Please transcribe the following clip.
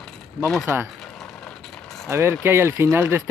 Vamos a ver qué hay al final de este